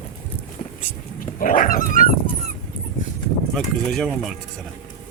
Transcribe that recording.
Bak kızacağım ama artık sana.